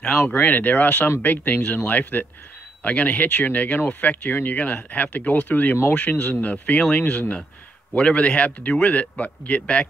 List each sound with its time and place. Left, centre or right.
0.3 s a man's voice: left